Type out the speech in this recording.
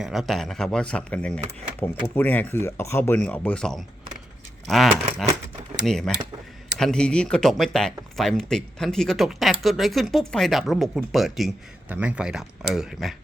แล้วแต่นะครับว่าสับกันยังไง ผมก็พูดง่ายๆคือเอาเข้าเบอร์1ออกเบอร์2นะนี่เห็นไหม ทันทีที่กระจกไม่แตกไฟมันติด ทันทีกระจกแตกเกิดอะไรขึ้นปุ๊บไฟดับระบบคุณเปิดจริง แต่แม่งไฟดับเออเห็นไหม